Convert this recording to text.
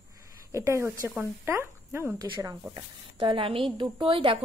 এটাই হচ্ছে কোনটা না 29-এর অঙ্কটা। তাহলে আমি দুটোই দেখো।